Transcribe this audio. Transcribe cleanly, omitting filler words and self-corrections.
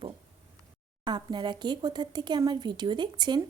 আপনারা কে কোথার থেকে আমার ভিডিও দেখছেন।